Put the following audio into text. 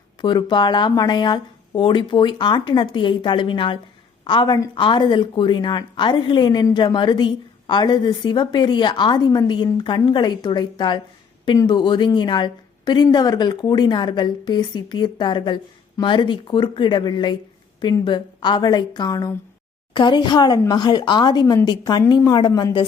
பொறுப்பாளா மனையாள் ஓடிப்போய் ஆட்டனத்தியை தழுவினாள். அவன் ஆறுதல் கூறினான். அருகிலே நின்ற மருதி அழுது சிவப்பெரிய ஆதிமந்தியின் கண்களை துடைத்தாள். பின்பு ஒதுங்கினாள். பிரிந்தவர்கள் கூடினார்கள், பேசி தீர்த்தார்கள். மருதி குறுக்கிடவில்லை. பின்பு அவளை காணோம். கரிகாலன் மகள் ஆதிமந்தி கன்னிமாடம் வந்த.